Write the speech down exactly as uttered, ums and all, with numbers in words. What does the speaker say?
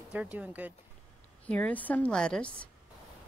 They're doing good. Here is some lettuce.